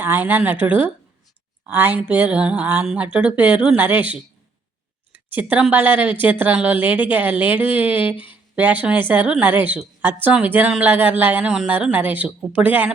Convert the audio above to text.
ఆయన నటుడు. ఆయన పేరు, ఆ నటుడు పేరు నరేష్. చిత్రం భళారే విచిత్రంలో లేడీ వేషం వేశారు నరేష్. అచ్చం విజయనిర్మల గారి లాగానే ఉన్నారు నరేష్. ఇప్పటికే ఆయన.